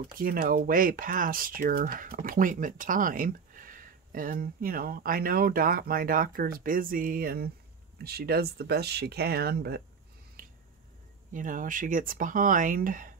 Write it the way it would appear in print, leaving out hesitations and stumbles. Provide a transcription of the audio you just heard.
You know, way past your appointment time. And, you know, I know my doctor's busy and she does the best she can, but, you know, she gets behind.